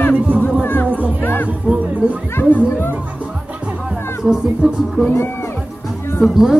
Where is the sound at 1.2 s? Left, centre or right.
Left.